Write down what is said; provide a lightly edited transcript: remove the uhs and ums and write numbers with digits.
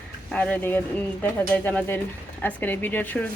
আর এদিকে দেখা যায় যে আমাদের আজকের এই ভিডিওর শুরু।